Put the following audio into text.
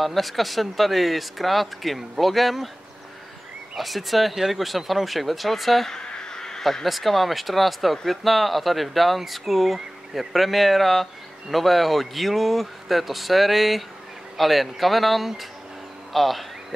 Dneska jsem tady s krátkým vlogem a sice, jelikož jsem fanoušek Vetřelce, tak dneska máme 14. května a tady v Dánsku je premiéra nového dílu této sérii Alien Covenant a